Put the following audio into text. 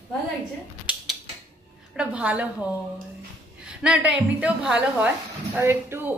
ভালো লাগছে, ওটা ভালো হয় না, এটা এমনিতেও ভালো হয়, আর একটু।